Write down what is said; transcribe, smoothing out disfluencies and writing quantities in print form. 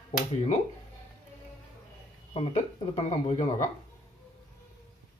Of ചെയ്യുന്നു. എന്നിട്ട് ഇതിപ്പം സംഭവിക്കാൻ നോക്കാം.